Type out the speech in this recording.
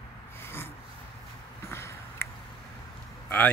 I